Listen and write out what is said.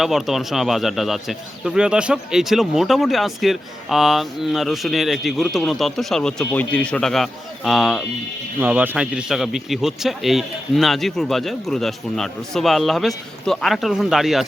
বর্তমান সময় বাজারটা যাচ্ছে। তো প্রিয় দর্শক, এই ছিল মোটামুটি আজকের রসুনের একটি গুরুত্বপূর্ণ তথ্য। সর্বোচ্চ 3500 টাকা বা 37 টাকা বিক্রি হচ্ছে এই নাজিরপুর বাজার, গুরুদাসপুর, নাটোর। সো বা আল্লাহ হাফেজ। তো আরেকটা রসুন দাঁড়িয়ে আছে।